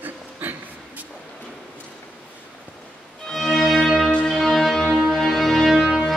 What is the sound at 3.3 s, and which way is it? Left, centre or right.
Violin, centre.